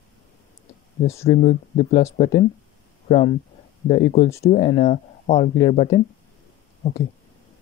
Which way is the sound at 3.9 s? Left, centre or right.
Centre.